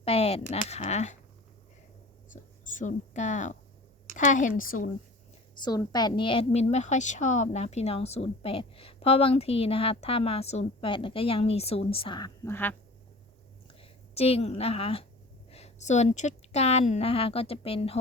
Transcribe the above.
8 นะคะ 09 ถ้าเห็น0 08 นี้แอดมินไม่ค่อยชอบนะพี่น้อง 08 เพราะบางทีนะคะ ถ้ามา 08 ก็ยังมี 03 นะคะ จริงนะคะ ส่วนชุดกันนะคะก็จะเป็น